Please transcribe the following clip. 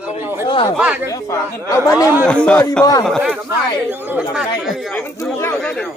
เอามานี่หมุนบ่ดีบ่